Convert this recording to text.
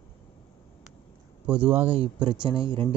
பொதுவாக இப்பிரச்சினை 2.